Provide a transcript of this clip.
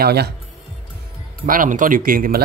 Nhau nha. Bác nào mình có điều kiện thì mình.